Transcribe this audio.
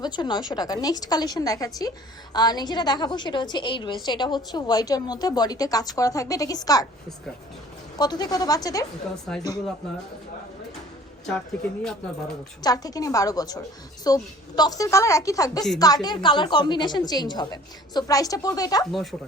হচ্ছে 900 টাকা। Next collection দেখাচ্ছি। নেক্সট যেটা দেখাবো সেটা হচ্ছে এই ড্রেসটা। এটা হচ্ছে হোয়াইটের মধ্যে, বডিতে কাজ করা থাকবে। এটা কি স্কার্ট? স্কার্ট। কত থেকে কত বাচ্চাদের? এটা সাইজ হবে আপনার 4 থেকে নিয়ে আপনার 12 বছর। 4 থেকে নিয়ে 12 বছর। সো টপসের কালার একই থাকবে, স্কার্টের colour combination change হবে। সো প্রাইসটা পড়বে এটা 900 টাকা।